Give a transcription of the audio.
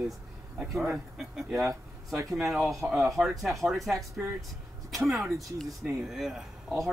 I command, yeah. So I command all heart attack spirits to come out in Jesus' name. Yeah. All heart.